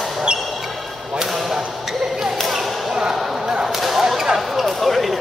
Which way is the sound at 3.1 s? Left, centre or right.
Centre.